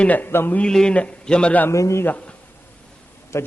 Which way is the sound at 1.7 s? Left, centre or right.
Left.